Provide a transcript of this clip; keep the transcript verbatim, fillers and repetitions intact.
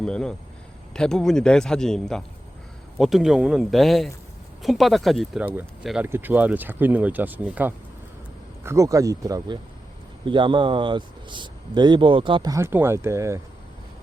보면은 대부분이 내 사진입니다. 어떤 경우는 내 손바닥까지 있더라고요. 제가 이렇게 주화를 잡고 있는 거 있지 않습니까? 그것까지 있더라고요. 이게 아마 네이버 카페 활동할 때.